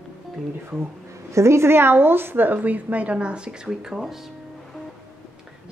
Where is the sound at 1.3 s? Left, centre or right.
Right; by 3.5 s centre.